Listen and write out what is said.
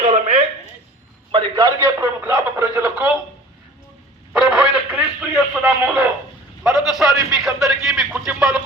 మరి గార్గేయపురం గ్రామ ప్రజలకు ప్రభు అయిన క్రీస్తు యేసు నామములో మరొకసారి మీకందరికీ, మీ కుటుంబాలకు.